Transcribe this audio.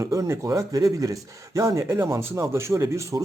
Örnek olarak verebiliriz. Yani eleman sınavda şöyle bir soru